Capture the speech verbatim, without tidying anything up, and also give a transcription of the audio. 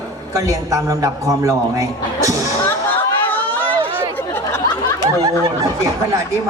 ก็เรียงตามลำดับความหล่อไง โอ้โหถ้าเสียงขนาดนี้